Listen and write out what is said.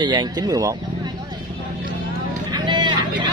Giang 9-11.